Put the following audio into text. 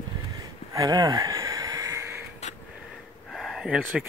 Her er LCK.